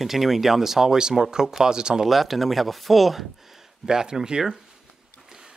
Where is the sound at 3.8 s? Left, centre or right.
Centre.